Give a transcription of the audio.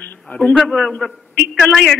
உங்க பிக்கெல்லாம்.